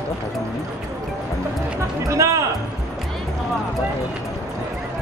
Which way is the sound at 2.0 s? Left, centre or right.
Right.